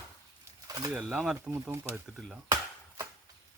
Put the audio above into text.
ഇത് എല്ലാ മരത്തും മൊത്തവും പഴുത്തിട്ടില്ല.